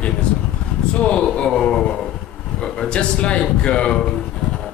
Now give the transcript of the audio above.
Organism. So just like